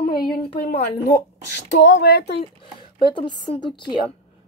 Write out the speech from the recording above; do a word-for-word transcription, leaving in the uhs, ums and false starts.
Мы ее не поймали. Но что в этой, в этом сундуке?